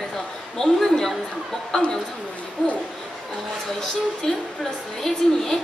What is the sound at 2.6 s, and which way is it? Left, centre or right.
Speech, left.